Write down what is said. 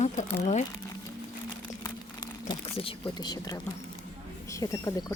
Але так, зачепити ще треба. Ще така декорація.